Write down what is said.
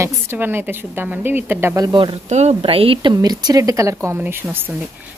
Next one అయితే చూద్దామండి. With double బార్డర్తో బ్రైట్ మిర్చి red colour combination వస్తుంది.